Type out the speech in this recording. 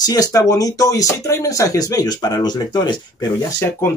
Sí está bonito y sí trae mensajes bellos para los lectores, pero ya sea con